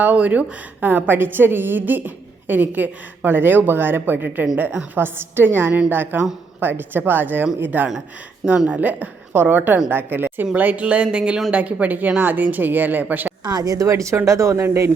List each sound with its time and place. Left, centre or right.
0.0 s a woman's voice: centre
13.4 s a woman's voice: right